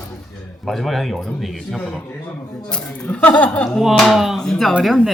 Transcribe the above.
마지막에 하는 게 어렵네, 이게 생각보다. 와. 진짜 어렵네.